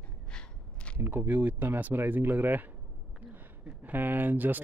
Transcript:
इनको व्यू इतना मैस्मराइजिंग लग रहा है। And just.